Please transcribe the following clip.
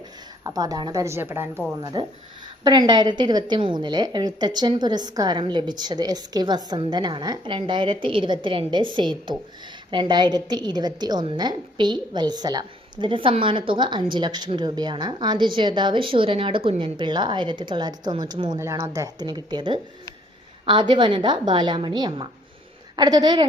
അപ്പോൾ അതാണ് പരിചയപ്പെടാൻ പോകുന്നത്. അപ്പോൾ 2023-ലെ എഴുത്തച്ഛൻ പുരസ്കാരം ലഭിച്ചത് SK വസന്തനാണ്. 2022 Sethu, 2021 P Vatsala. ഇതിന്റെ സമ്മാനത്തുക 5 ലക്ഷം രൂപയാണ്. ആദ്യ ജേതാവ് ശൂരനാട് കുഞ്ഞൻപിള്ള, 1993-ലാണ് അദ്ദേഹത്തിന് കിട്ടിയത്. ആദ്യ വനിത ബാലാമണി അമ്മ. അടുത്തത്.